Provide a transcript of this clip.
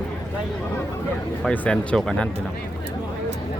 ไฟแสนโชคอันนั้นพี่น้อง